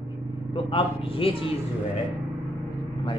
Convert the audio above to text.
तो अब ये चीज़ जो है हमारे।